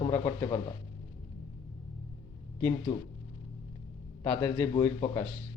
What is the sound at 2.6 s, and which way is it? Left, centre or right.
Speech, centre.